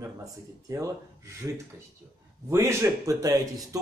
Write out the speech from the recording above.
Насытить тело жидкостью. Вы же пытаетесь.